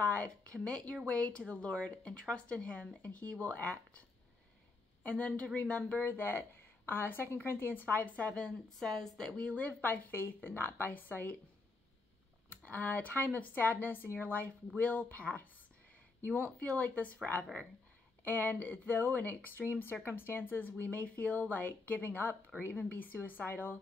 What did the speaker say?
5, commit your way to the Lord and trust in him, and he will act. And then to remember that 2 Corinthians 5:7 says that we live by faith and not by sight. A time of sadness in your life will pass. You won't feel like this forever. And though in extreme circumstances we may feel like giving up or even be suicidal,